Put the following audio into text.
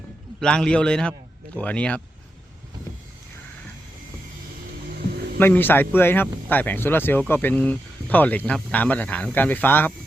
รางเรียวเลยนะครับ ตัวนี้ครับ ไม่มีสายเปลือยนะครับใต้แผงโซลาร์เซลล์ก็เป็นท่อเหล็กนะครับ ตามมาตรฐานของการไฟฟ้าครับ